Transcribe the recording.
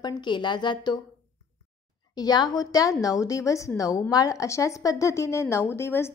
पण केला जातो. या होत्या 9 दिवस 9 माळ. अशाच पद्धतीने 9 दिवस.